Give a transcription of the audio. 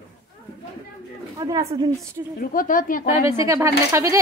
रुको त, त्यहाँ। তই বেছিকে ভাত নাখাবি দেই।